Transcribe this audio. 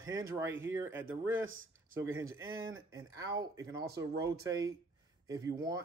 Hinge right here at the wrist, so it can hinge in and out. It can also rotate if you want.